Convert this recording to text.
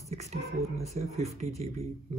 64 में से 50 GB।